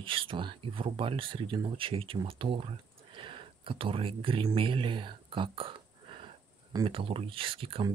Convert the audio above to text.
И врубали среди ночи эти моторы, которые гремели, как металлургический комбинат.